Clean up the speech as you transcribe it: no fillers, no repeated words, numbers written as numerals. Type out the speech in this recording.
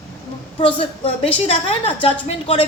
বেশি দেখায় না, জাজমেন্ট করে।